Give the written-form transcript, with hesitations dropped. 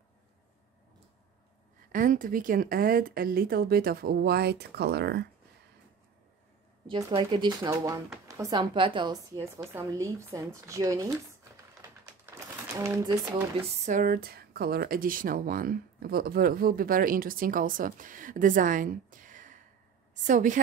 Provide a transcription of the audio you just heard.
And we can add a little bit of white color, just like additional one for some petals, yes, for some leaves and journeys. And this will be third color, additional one. Will be very interesting also design. So we have.